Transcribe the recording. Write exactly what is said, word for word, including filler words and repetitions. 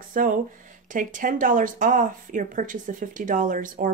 So take ten dollars off your purchase of fifty dollars or